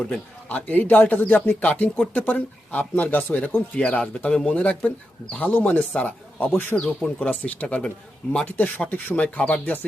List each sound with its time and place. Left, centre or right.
0.4 s speech: left
3.8 s speech: centre
6.5 s speech: left
6.7 s speech: left